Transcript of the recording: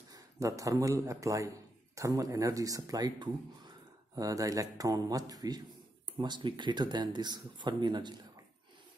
The thermal energy supplied to the electron must be greater than this Fermi energy level.